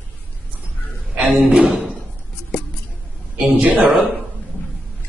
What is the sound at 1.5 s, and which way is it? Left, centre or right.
Speech, centre.